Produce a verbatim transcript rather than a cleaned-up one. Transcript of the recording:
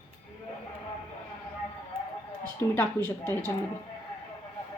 अशी तुम्ही टाकू शकता ह्याच्यामध्ये.